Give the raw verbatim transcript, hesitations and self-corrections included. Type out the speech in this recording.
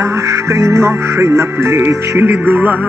Тяжкой ношей на плечи легла.